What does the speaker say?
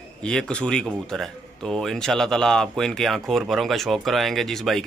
ये कसूरी कबूतर है। तो इंशाअल्लाह ताला आपको इनके आंखों और परों का शौक़ करवाएंगे। जिस भाई।